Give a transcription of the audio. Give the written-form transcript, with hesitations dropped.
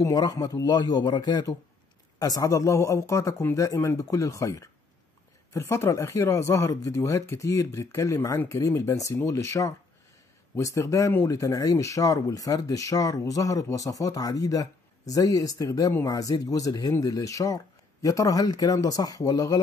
ورحمة الله وبركاته. أسعد الله أوقاتكم دائما بكل الخير. في الفترة الأخيرة ظهرت فيديوهات كتير بتتكلم عن كريم البانثينول للشعر واستخدامه لتنعيم الشعر والفرد الشعر، وظهرت وصفات عديدة زي استخدامه مع زيت جوز الهند للشعر. يا ترى هل الكلام ده صح ولا غلط؟